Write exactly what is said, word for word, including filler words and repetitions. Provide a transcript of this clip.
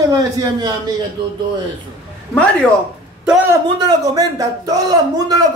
Le va a decir a mi amiga todo, todo eso? Mario, todo el mundo lo comenta, todo el mundo lo